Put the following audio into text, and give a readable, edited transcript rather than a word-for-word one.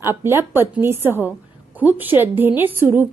आपल्या पत्नीसह खूप श्रद्धेने सुरू.